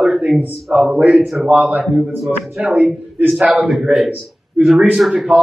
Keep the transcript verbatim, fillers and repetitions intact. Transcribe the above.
Other things uh, related to wildlife movements most intently is Tabitha Graves, who's a research ecologist.